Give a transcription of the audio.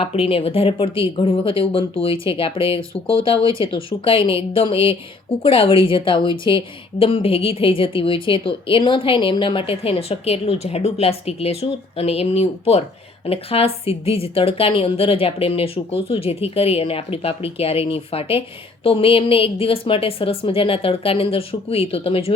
પાપડીને વધારે પડતી ઘણી વખત એવું બનતું હોય છે કે આપણે સૂકવતા હોય છે તો સુકાઈને એકદમ એ કુકડા વળી જતા હોય છે, એકદમ ભેગી થઈ જતી હોય છે. તો એ ન થાય ને એમના માટે થઈને શક્ય એટલું જાડું પ્લાસ્ટિક લેશું અને એમની ઉપર અને ખાસ સીધી જ તડકાની અંદર જ આપણે એમને સૂકવશું, જેથી કરી અને આપણી પાપડી ક્યારેય નહીં ફાટે. તો મેં એમને એક દિવસ માટે સરસ મજાના તડકાની અંદર સૂકવી, તો તમે જોઈ.